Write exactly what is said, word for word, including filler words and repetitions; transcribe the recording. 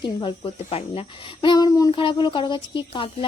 Involve করতে পারি না। মানে আমার মন খারাপ হলো, কারো কাছে গিয়ে কাঁদলাম।